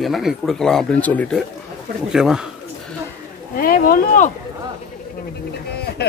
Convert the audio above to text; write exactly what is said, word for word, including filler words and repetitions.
நீங்கள் கொடுக்கலாம் அப்படின்னு சொல்லிட்டு. ஓகேவா?